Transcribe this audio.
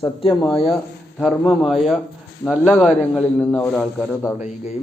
സത്യമായ ധർമ്മമായ നല്ല കാര്യങ്ങളിൽ നിന്ന് അവർ ആൾക്കാരെ തടയുകയും.